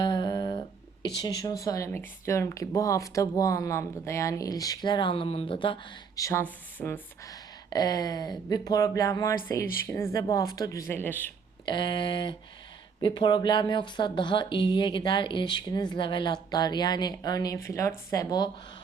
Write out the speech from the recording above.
İçin şunu söylemek istiyorum ki bu hafta bu anlamda da, yani ilişkiler anlamında da şanslısınız. Bir problem varsa ilişkinizde bu hafta düzelir. Bir problem yoksa daha iyiye gider, ilişkiniz level atlar. Yani örneğin flörtse bu.